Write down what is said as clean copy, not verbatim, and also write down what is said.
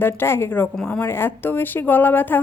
এক এক রকম। আমার এত বেশি গলা ব্যথা।